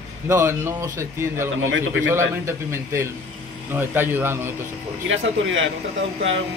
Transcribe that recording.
No, no se extiende a los municipios, solamente Pimentel nos está ayudando en estos esfuerzos. ¿Y las autoridades no han tratado de buscar un